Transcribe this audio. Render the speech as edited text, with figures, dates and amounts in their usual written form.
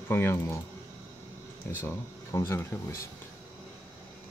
방향 뭐 해서 검색을 해보겠습니다.